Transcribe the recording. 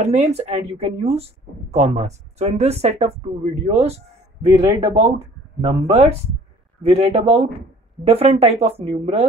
Names and you can use commas. So in this set of two videos, we read about numbers, we read about different type of numerals.